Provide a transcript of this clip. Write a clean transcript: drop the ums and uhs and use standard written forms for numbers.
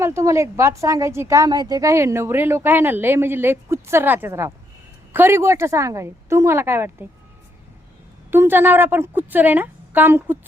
मला तुम्हाला एक बात सांगायची, काय माहिती आहे का, हे नवरे लोक आहे ना, लय म्हणजे लय कुच्चर राहतात राव. खरी गोष्ट सांगायची. तुम्हाला काय वाटते? तुमचा नवरा पण कुच्चर आहे ना, काम कुच्चर.